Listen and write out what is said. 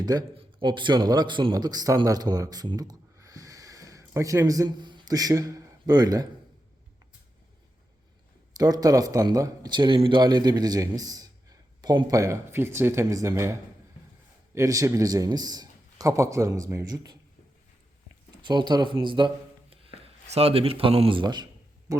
De opsiyon olarak sunmadık. Standart olarak sunduk. Makinemizin dışı böyle. Dört taraftan da içeriye müdahale edebileceğiniz, pompaya, filtreyi temizlemeye erişebileceğiniz kapaklarımız mevcut. Sol tarafımızda sade bir panomuz var.